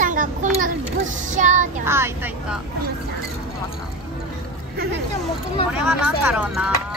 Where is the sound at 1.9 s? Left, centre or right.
Centre.